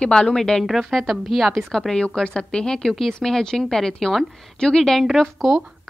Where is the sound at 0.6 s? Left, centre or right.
Centre.